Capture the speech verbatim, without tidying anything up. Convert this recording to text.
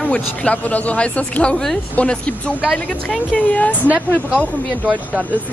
Sandwich Club oder so heißt das, glaube ich. Und es gibt so geile Getränke hier. Snapple brauchen wir in Deutschland. Ist